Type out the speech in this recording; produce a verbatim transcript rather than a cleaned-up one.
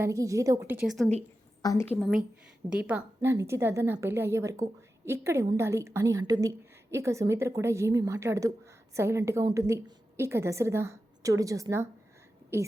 దానికి ఏదో ఒకటి చేస్తుంది. అందుకే మమ్మీ, దీప నా నిశ్చితార్థం నా పెళ్ళి అయ్యే వరకు ఇక్కడే ఉండాలి అని అంటుంది. ఇక సుమిత్ర కూడా ఏమీ మాట్లాడదు, సైలెంట్గా ఉంటుంది. ఇక దశరథ, చూడు జ్యోత్స్న, ఈ